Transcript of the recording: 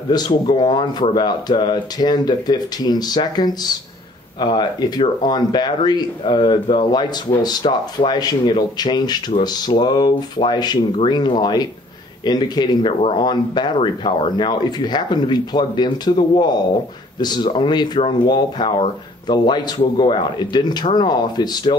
This will go on for about 10 to 15 seconds. If you're on battery, the lights will stop flashing. It'll change to a slow flashing green light, indicating that we're on battery power. Now, if you happen to be plugged into the wall, this is only if you're on wall power, the lights will go out. It didn't turn off, it's still